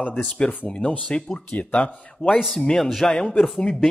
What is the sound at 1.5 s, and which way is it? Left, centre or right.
Speech, left.